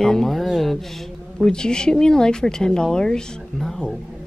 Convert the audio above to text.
How much? Would you shoot me in the leg for $10? No.